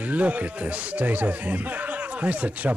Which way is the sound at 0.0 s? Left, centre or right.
Right.